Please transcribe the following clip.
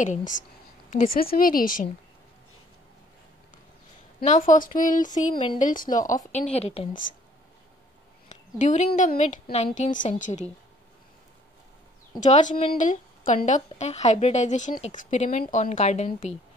Parents. This is variation. Now first we will see Mendel's law of inheritance. During the mid-19th century, George Mendel conducted a hybridization experiment on garden pea.